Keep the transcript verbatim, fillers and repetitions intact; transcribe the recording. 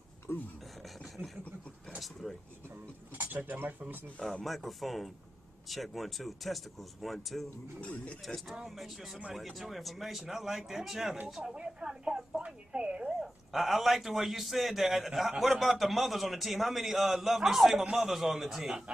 That's three. Check that mic for me, Snoop. Uh, microphone, check one, two. Testicles, one, two. Testicles. Make sure somebody get your information. I like that challenge. We're kind of California's had up. I, I like the way you said that. I- I- What about the mothers on the team? How many uh, lovely single mothers on the team?